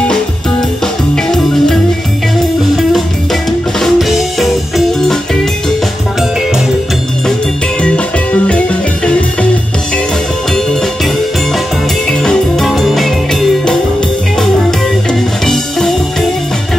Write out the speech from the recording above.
(no speech)